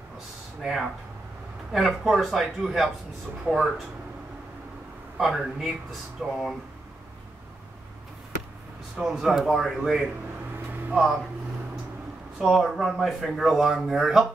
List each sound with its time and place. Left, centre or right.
0.6 s speech: centre
5.1 s speech: centre
8.9 s speech: centre
10.7 s a sound: right
12.4 s speech: centre